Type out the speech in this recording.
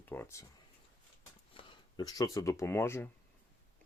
Ситуація. Якщо це допоможе,